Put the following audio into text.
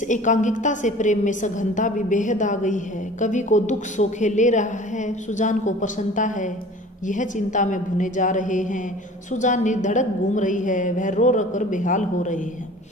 इस एकांगिकता से प्रेम में सघनता भी बेहद आ गई है। कवि को दुख सोखे ले रहा है, सुजान को प्रसन्नता है। यह चिंता में भुने जा रहे हैं। सुजान निर्धड़क घूम रही है, वह रो रो कर बेहाल हो रहे हैं।